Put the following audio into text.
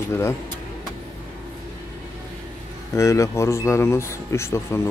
Lira. Öyle horozlarımız 3.99.